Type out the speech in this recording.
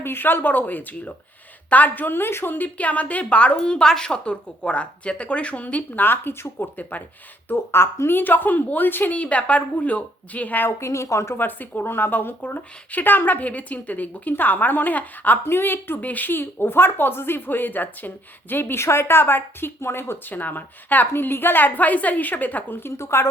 বিশাল বড় হয়েছিল। তার জন্যই সন্দীপকে আমাদের বারংবার সতর্ক করা, যাতে করে সন্দীপ না কিছু করতে পারে। তো আপনি যখন বলছেন এই ব্যাপারগুলো যে হ্যাঁ ওকে নিয়ে কন্ট্রোভার্সি করো না বা অমুক করো না, সেটা আমরা ভেবে চিনতে দেখব। কিন্তু আমার মনে হয় আপনিও একটু বেশি ওভার পজিটিভ হয়ে যাচ্ছেন, যে বিষয়টা আবার ঠিক মনে হচ্ছে না আমার। হ্যাঁ, আপনি লিগাল অ্যাডভাইজার হিসেবে থাকুন, কিন্তু কারো।